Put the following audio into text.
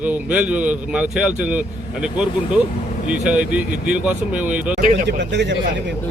మేలు మాకు చేయాల్సింది అని కోరుకుంటూ దీనికోసం మేము ఈరోజు. పెద్దగా చెప్పాలి.